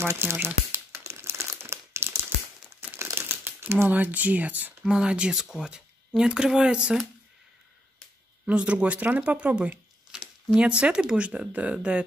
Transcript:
Мне уже. Молодец, молодец, кот. Не открывается. Ну, с другой стороны попробуй. Нет, с этой будешь до.